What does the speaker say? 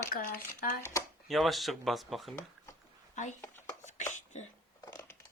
Arkadaşlar. Yavaşça bas bakayım bir. Ay, sıkıştı.